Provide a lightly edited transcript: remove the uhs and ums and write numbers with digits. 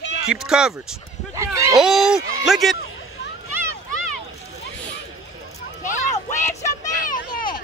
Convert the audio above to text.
Keep the coverage. Oh, look at. Yeah, where's your man at?